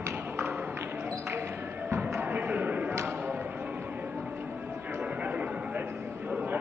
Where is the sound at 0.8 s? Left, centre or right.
Right.